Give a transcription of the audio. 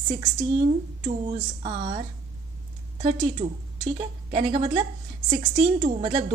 16 twos are 32, ठीक है। कहने का मतलब 16 2 मतलब।